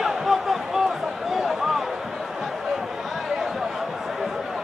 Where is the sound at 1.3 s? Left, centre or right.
Centre.